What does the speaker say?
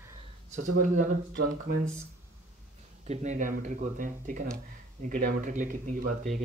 सबसे पहले जानो ट्रंक मेंस कितने डायमीटर के होते हैं, ठीक है ना। इनके डायमीटर के लिए कितने की बात कही गई।